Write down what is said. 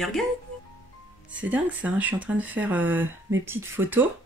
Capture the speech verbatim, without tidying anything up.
Gagne. C'est dingue ça, hein, je suis en train de faire euh, mes petites photos.